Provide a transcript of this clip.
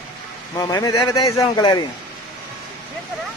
Mamãe me deve 10, galerinha.